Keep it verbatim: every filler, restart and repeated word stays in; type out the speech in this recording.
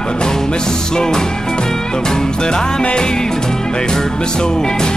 But oh, Miss Slow, the wounds that I made, they hurt me so.